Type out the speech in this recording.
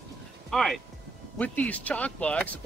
All right, with these chalk blocks,